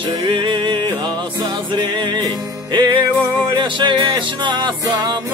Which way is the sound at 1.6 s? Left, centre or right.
Right.